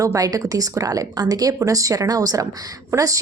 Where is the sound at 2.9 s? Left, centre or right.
Right.